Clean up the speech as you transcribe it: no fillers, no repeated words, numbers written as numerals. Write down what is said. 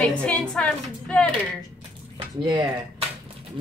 10 times better. Yeah.